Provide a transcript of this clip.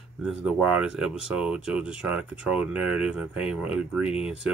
This is the wildest episode. Joe just trying to control the narrative and Pain greedy and